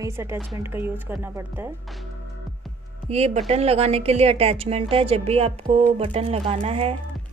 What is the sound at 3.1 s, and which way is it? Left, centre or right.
Speech, right.